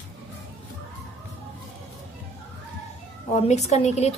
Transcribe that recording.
और मिक्स करने के लिए।